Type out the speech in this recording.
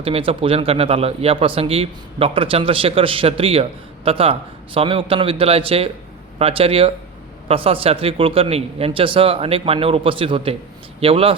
प्रतिमेचं पूजन करण्यात आलं. या प्रसंगी डॉक्टर चंद्रशेखर क्षत्रिय तथा स्वामी मुक्तानंद विद्यालयाचे प्राचार्य प्रसाद शास्त्री कुलकर्णी यांच्यासह अनेक मान्यवर उपस्थित होते. येवला.